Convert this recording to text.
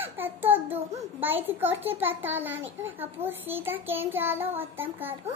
పెట్టొద్దు, బయటికి వచ్చి పెట్టాలని. అప్పుడు సీతకి ఏం చేయాలో అర్థం కాదు.